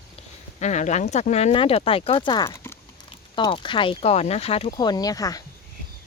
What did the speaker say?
หลังจากนั้นนะเดี๋ยวต่ายก็จะ ตอกไข่ก่อนนะคะ ทุกคนเนี่ยค่ะ